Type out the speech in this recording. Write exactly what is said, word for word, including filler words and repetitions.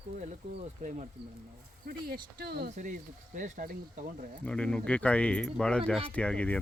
ಎಲ್ಲಕ್ಕೂ ಸ್ಪ್ರೇ ಮಾಡ್ತೀವಿ ಮೇಡಮ್ ನಾವು. ನೋಡಿ ಎಷ್ಟು. ಒಂದ್ಸರಿ ಸ್ಪ್ರೇ ಸ್ಟಾರ್ಟಿಂಗ್ ತಗೊಂಡ್ರೆ. ನೋಡಿ, ನುಗ್ಗೆಕಾಯಿ ಭಾಳ ಜಾಸ್ತಿ ಆಗಿದೆ.